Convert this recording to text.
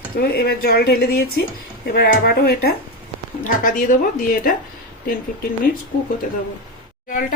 তো এবার জল ঢেলে দিয়েছি। এবার আবারও এটা ঢাকা দিয়ে দেবো, দিয়ে এটা 10-15 মিনিটস কুক হতে দেবো। জলটা।